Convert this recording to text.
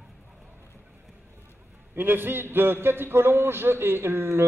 Une fille de Cathy Collonge et le